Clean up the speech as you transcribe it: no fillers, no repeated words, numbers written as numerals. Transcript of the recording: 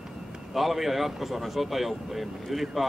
Talvi- ja jatkosodan sotajoukkojen.